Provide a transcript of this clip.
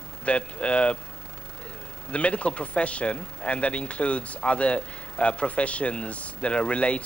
That the medical profession, and that includes other professions that are related.